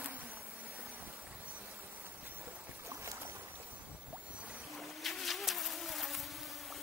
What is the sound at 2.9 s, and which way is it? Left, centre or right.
Boat, right.